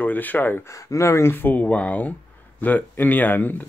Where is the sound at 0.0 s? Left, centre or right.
Left.